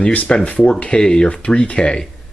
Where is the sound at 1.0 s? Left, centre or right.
Centre.